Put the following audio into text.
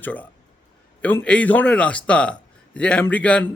চড়া। এবং এই ধরনের রাস্তা যে আমেরিকান।